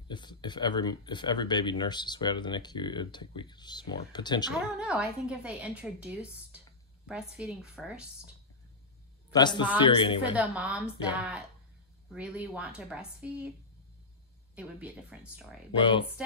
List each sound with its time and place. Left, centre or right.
0.1 s speech: centre
4.7 s a woman's voice: centre
9.3 s a woman's voice: centre
10.3 s a woman's voice: centre
14.5 s a woman's voice: centre
15.8 s speech: centre